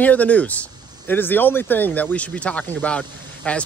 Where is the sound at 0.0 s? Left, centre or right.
Centre.